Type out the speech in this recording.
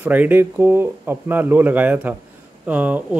Friday को अपना लो लगाया था।